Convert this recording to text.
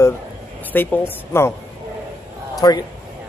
Staples? No. Target.